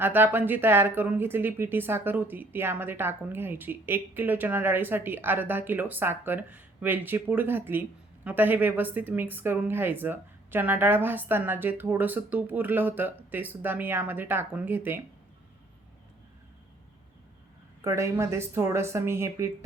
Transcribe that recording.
आता आपण जी तयार करून घेतलेली पिठी साखर होती ती यामध्ये टाकून घ्यायची. 1 किलो चणा डाळीसाठी अर्धा किलो साखर, वेलची पूड घातली. आता हे व्यवस्थित मिक्स करून घ्यायचं. चणा डाळ भाजताना जे थोडंसं तूप उरलं होतं ते सुद्धा मी यामध्ये टाकून घेते. कढईमध्येच थोडंसं मी हे पीठ.